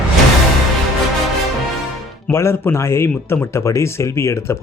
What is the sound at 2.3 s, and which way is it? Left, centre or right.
Speech, left.